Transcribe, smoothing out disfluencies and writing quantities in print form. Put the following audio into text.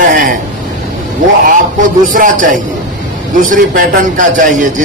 रहे हैं, वो आपको दूसरा चाहिए, दूसरी पैटर्न का चाहिए।